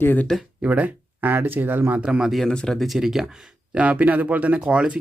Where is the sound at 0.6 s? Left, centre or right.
Right.